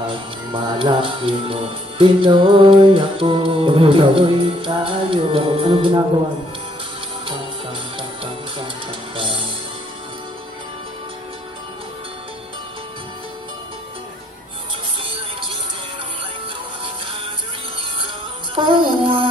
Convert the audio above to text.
Malaki mo, Pinoy ako, Pinoy tayo. Ano ginagawa niyo? Tang, tang, tang, tang, tang, tang, tang.